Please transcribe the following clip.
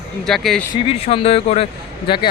যাকে শিবির সন্দেহ করে যাকে।